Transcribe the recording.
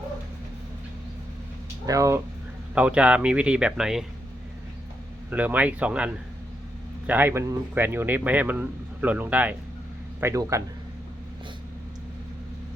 แล้วเราจะมีวิธีแบบไหน เหลือไม้อีกสองอัน จะให้มันแขวนอยู่นี้ไม่ให้มันหล่นลงได้ ไปดูกัน